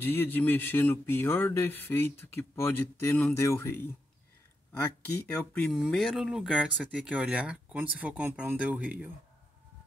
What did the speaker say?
Dia de mexer no pior defeito que pode ter no Del Rey. Aqui é o primeiro lugar que você tem que olhar quando você for comprar um Del Rey, ó.